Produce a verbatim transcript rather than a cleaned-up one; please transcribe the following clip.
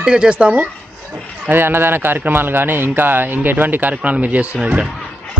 గట్టిగా చేస్తాము. అదే అన్నదాన కార్యక్రమాలు కానీ ఇంకా ఇంకా ఎటువంటి కార్యక్రమాలు మీరు చేస్తున్నారు ఇక్కడ?